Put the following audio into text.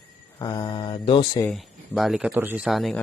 12. Bali 14 sana yung